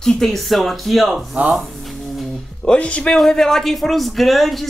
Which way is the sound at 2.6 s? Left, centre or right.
Left.